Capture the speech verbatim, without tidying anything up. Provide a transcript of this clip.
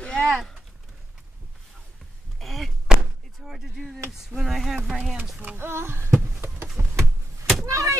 Yeah. It's hard to do this when I have my hands full. Ugh.